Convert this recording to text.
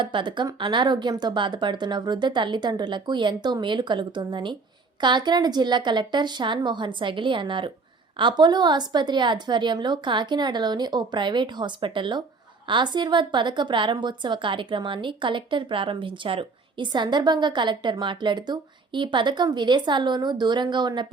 పథకం అనారోగ్యంతో బాధపడుతున్న వృద్ధ తల్లిదండ్రులకు ఎంతో మేలు కలుగుతుందని కాకినాడ జిల్లా కలెక్టర్ షాన్ మోహన్ సగిలి అన్నారు. అపోలో ఆసుపత్రి ఆధ్వర్యంలో కాకినాడలోని ఓ ప్రైవేట్ హాస్పిటల్లో ఆశీర్వాద్ పథక ప్రారంభోత్సవ కార్యక్రమాన్ని కలెక్టర్ ప్రారంభించారు. ఈ సందర్భంగా కలెక్టర్ మాట్లాడుతూ, ఈ పథకం విదేశాల్లోనూ దూరంగా ఉన్న